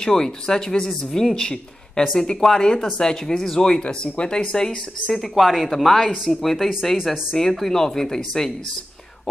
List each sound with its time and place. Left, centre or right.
0.0 s speech: centre
0.8 s a woman's voice: centre
1.3 s speech: centre
5.1 s a woman's voice: centre